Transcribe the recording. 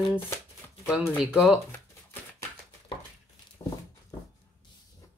Going with your gut.